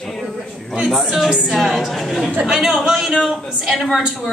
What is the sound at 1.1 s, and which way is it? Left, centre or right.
A woman's voice, centre.